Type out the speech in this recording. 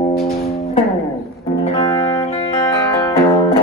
(no speech)